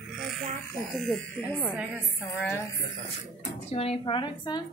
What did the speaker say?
కొంచెం గట్టిగా And Stegosaurus. Do you want any products in?